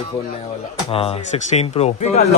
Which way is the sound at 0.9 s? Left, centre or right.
Centre.